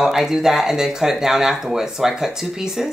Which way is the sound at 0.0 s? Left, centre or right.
Centre.